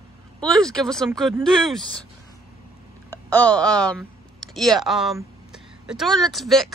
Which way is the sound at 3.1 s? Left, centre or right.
Centre.